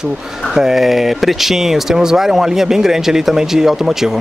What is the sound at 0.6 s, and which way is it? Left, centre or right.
Speech, centre.